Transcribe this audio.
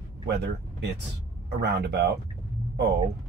Whether it's a roundabout, O,